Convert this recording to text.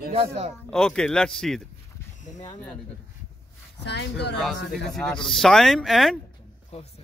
Yes, sir. Okay, let's see. Saim and?